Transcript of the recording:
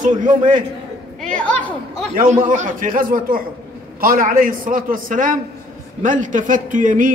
يوم إيه؟ أحد. يوم أحد، في غزوة أحد. قال عليه الصلاة والسلام: ما التفت يمين.